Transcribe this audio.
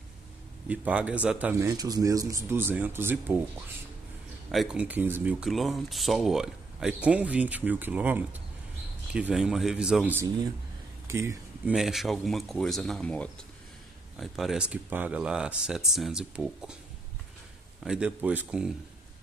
E paga exatamente os mesmos 200 e poucos. Aí com 15 mil quilômetros, só o óleo. Aí com 20 mil quilômetros, que vem uma revisãozinha que mexe alguma coisa na moto. Aí parece que paga lá 700 e pouco. Aí depois com